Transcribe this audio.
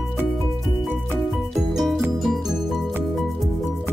(no speech)